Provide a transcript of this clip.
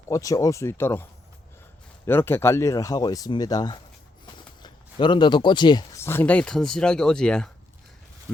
꽃이 올 수 있도록 이렇게 관리를 하고 있습니다. 이런 데도 꽃이 상당히 튼실하게 오지.